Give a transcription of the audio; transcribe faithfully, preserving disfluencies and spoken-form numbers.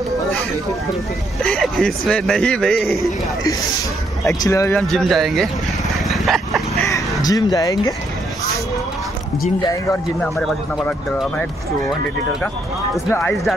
इसमें नहीं भाई. एक्चुअली अभी हम जिम जाएंगे, जिम जाएंगे, जिम जाएंगे और जिम में हमारे पास इतना बड़ा ड्रम है two hundred litre का, उसमें आइस डाल.